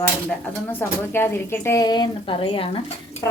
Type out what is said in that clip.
അതൊന്നും സംഭവിക്കാതിരിക്കട്ടെ എന്ന് പറയുകയാണ്.